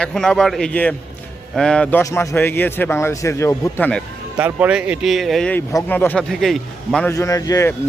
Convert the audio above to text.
এখন আবার এই যে 10 মাস হয়ে গিয়েছে বাংলাদেশের যে অভ্যুত্থানের, তারপরে এটি এই ভগ্নদশা থেকেই মানুষজনের যে